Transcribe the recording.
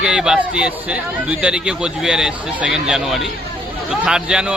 এই বাসটি এসছে, 2 তারিখে কোচবিহারে এসছে, 2 জানুয়ারি। তো 3 জানুয়ারি।